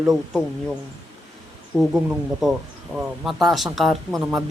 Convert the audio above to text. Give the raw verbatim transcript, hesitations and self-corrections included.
Low tone yung ugong ng motor. O, mataas ang current mo na.